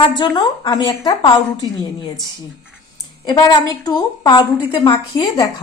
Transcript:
তার জন্য আমি একটা পাউরুটি নিয়ে নিয়েছি। এবার আমি একটু পাউরুটিতে মাখিয়ে দেখা।